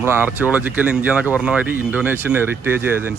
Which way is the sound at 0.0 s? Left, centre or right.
Centre.